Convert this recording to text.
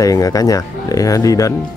Tiền cả nhà để đi đến.